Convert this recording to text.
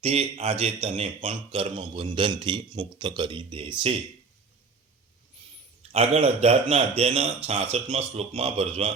તે આજે તને પણ કર્મ બંધનથી મુક્ત કરી દેશે. આગળ 18ના અધ્યાયના 66મા શ્લોકમાં.